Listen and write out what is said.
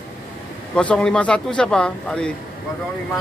051 siapa, Pak Ari? 051.